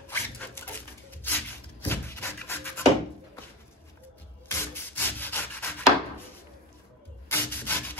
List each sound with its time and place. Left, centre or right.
0.1 s a sound: centre
4.5 s rub: centre
7.2 s rub: centre